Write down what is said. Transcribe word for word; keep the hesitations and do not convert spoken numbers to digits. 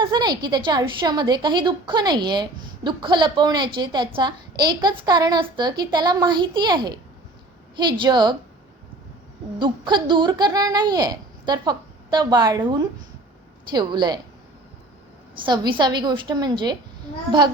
असं नाही की त्याच्या आयुष्यामध्ये काही दुःख नाही आहे. दुःख लपवण्याचे त्याचा एकच कारण असतं की त्याला माहिती आहे हे जग दुःख दूर करणार नाही आहे, तर फक्त वाढवून ठेवलं आहे. सव्वीसावी गोष्ट म्हणजे भग.